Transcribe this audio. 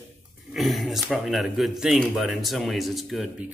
It's probably not a good thing, but in some ways it's good.